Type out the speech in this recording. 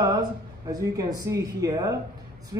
As you can see here,